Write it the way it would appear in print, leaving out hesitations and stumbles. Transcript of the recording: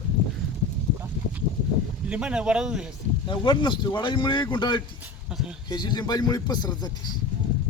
लिंबा नाही, वडाच. नाही, वड नसतो, वडाची मुळी गुंडाळती. असं. ह्याची लिंबाची मुळी पसरत जाते.